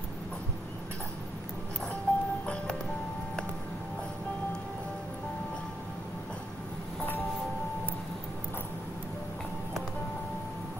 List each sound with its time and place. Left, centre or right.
2.1 s music: left